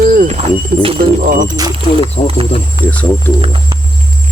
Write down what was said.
อ สิเบิ่งออก โอ้ เลขสองตัวตัวนี้ เลขสองตัว